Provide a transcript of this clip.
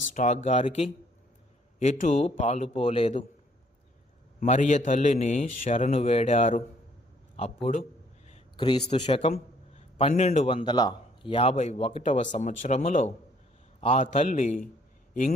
Stock గారికి ఎటు పాలుపోలేదు. మరియ తల్లిని శరణు వేడారు. అప్పుడు క్రీస్తు శకం 1251వ సంవత్సరములో ఆ తల్లి.